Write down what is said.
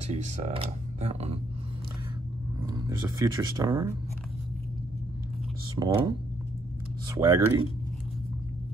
That one. There's a future star. Small. Swaggerty.